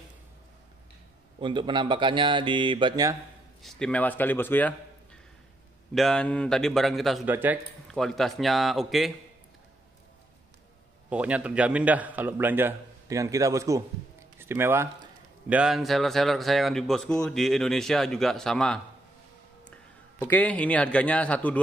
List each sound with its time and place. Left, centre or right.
1.4 s speech: right
3.6 s a man's voice: centre
11.1 s a man's voice: centre